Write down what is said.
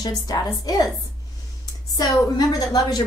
Status is. So remember that love is your